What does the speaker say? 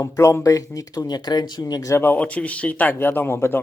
Plomby, nikt tu nie kręcił, nie grzebał. Oczywiście i tak wiadomo, będą.